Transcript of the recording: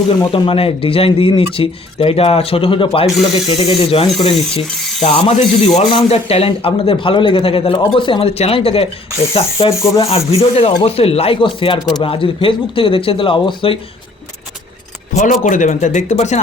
মতন মানে ডিজাইন দিয়ে নিচ্ছি। তো এটা ছোটো ছোটো পাইপগুলোকে কেটে কেটে জয়েন করে নিচ্ছি। তা আমাদের যদি অলরাউন্ডার ট্যালেন্ট আপনাদের ভালো লেগে থাকে তাহলে অবশ্যই আমাদের চ্যানেলটাকে সাবস্ক্রাইব করবেন আর ভিডিওটাকে অবশ্যই লাইক ও শেয়ার করবেন। আর যদি ফেসবুক থেকে দেখছেন তাহলে অবশ্যই ফলো করে দেবেন। তা দেখতে পাচ্ছেন।